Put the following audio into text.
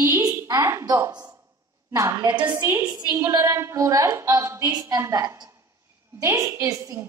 These and those. Now let us see singular and plural of this and that. This is singular.